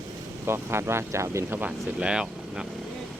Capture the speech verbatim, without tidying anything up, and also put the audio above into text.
ก็คาดว่าจะบิณฑบาตเสร็จแล้วนะ